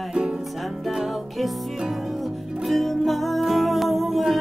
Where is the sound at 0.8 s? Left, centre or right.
Centre.